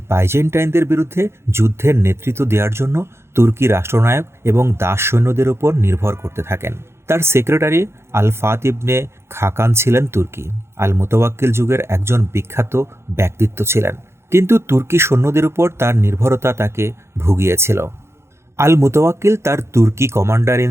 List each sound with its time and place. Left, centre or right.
0.1 s speech: right